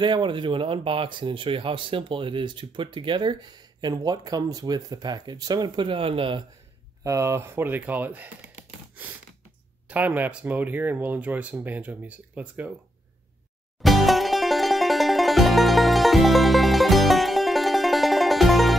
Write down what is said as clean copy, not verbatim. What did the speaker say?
Today I wanted to do an unboxing and show you how simple it is to put together and what comes with the package. So I'm going to put it on, what do they call it? Time-lapse mode here, and we'll enjoy some banjo music. Let's go.